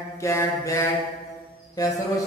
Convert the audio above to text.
Cat, bat या सर्व.